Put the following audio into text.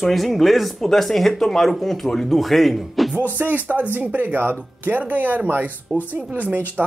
Ingleses pudessem retomar o controle do reino. Você está desempregado, quer ganhar mais ou simplesmente está